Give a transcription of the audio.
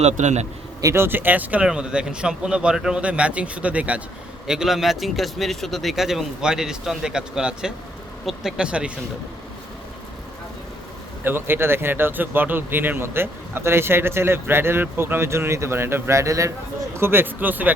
আপনারা নেন। এটা হচ্ছে অ্যাশ কালারের মধ্যে দেখেন, সম্পূর্ণ বডিটার মধ্যে ম্যাচিং সুতো দিয়ে কাজ। এগুলো ম্যাচিং কাশ্মীরি সুতো দিয়ে কাজ এবং হোয়াইটের স্টোন দিয়ে কাজ করা আছে। প্রত্যেকটা শাড়ি সুন্দর। এবং এটা দেখেন, এটা হচ্ছে বটল গ্রিনের মধ্যে। আপনারা এই শাড়িটা চাইলে ব্রাইডালের প্রোগ্রামের জন্য নিতে পারেন। এটা ব্রাইডালের খুবই এক্সক্লুসিভ।